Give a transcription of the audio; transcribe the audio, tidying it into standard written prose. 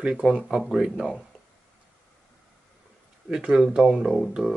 Click on upgrade now. It will download